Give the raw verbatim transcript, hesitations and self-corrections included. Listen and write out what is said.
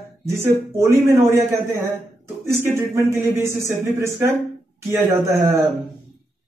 जिसे पोलीमेनोरिया कहते हैं, तो इसके ट्रीटमेंट के लिए भी इसे सेफली प्रिस्क्राइब किया जाता है।